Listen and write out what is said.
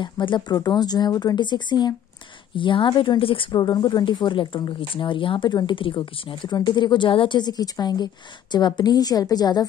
मतलब प्रोटॉन्स जो है वो 26 ही हैं। यहाँ पे 26 प्रोटॉन को 24 इलेक्ट्रॉन को खींचना है और यहाँ पे 23 को खींचना है, तो 23 को ज़्यादा अच्छे से खींच पाएंगे। जब अपनी ही शेल पे ज़्यादा।